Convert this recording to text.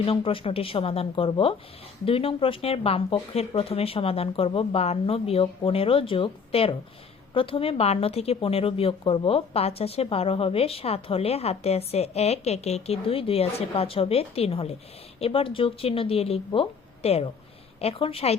নং প্রশ্নটির সমাধান করব। 2 নং প্রশ্নের বাম পক্ষের প্রথমে সমাধান করব 52 বিয়োগ 15 যোগ 13। প্রথমে 52 থেকে 15 বিয়োগ করব। 5 আছে 12 হবে, 7 হলে হাতে আছে 1, 1 1 2, 2 আছে 5 হবে, 3 হলে। এবার যোগ চিহ্ন দিয়ে লিখব 13। এখন।